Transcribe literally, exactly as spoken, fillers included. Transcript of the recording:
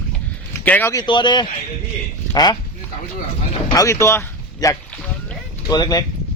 เก่งเอากี่ตัวดิ ฮะ เอากี่ตัว อยาก ตัวเล็ก